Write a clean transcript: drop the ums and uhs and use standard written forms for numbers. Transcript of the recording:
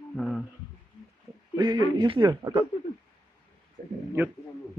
Ah. Oye, yo sí, acá. Yo.